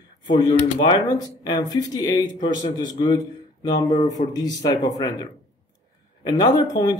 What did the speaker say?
for your environment, and 58% is good number for this type of render. Another point